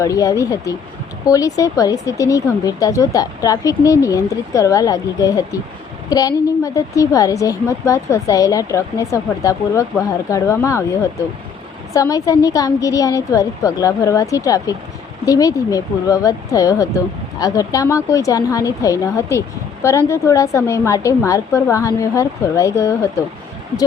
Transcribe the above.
દોડી આવી હતી. પોલીસે પરિસ્થિતિની ગંભીરતા જોતા ટ્રાફિકને નિયંત્રિત કરવા લાગી ગઈ હતી. ક્રેનની મદદથી ભારે જહેમત બાદ ફસાયેલા ટ્રકને સફળતાપૂર્વક બહાર કાઢવામાં આવ્યો હતો. સમયસરની કામગીરી અને ત્વરિત પગલાં ભરવાથી ટ્રાફિક ધીમે ધીમે પૂર્વવત થયો હતો. આ ઘટનામાં કોઈ જાનહાનિ થઈ ન હતી, પરંતુ થોડા સમય માટે માર્ગ પર વાહન વ્યવહાર ખોરવાઈ ગયો હતો. જો.